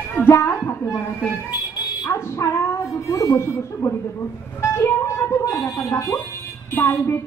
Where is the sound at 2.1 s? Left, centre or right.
Left.